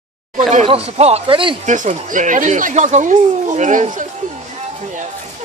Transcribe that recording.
Across the park, ready? This one's big. Ready? You gotta go, ooh. Ready? Yeah.